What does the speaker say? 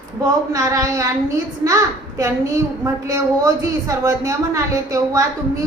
भोग नारायणांनीच ना? त्यांनी म्हटले, हो जी. सर्वज्ञ म्हणाले, तेव्हा तुम्ही